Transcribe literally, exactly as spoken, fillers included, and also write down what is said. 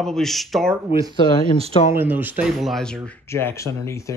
Probably start with uh, installing those stabilizer jacks underneath there.